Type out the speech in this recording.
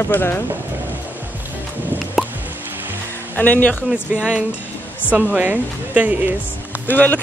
Brother. And then Joachim is behind somewhere. There he is. We were looking.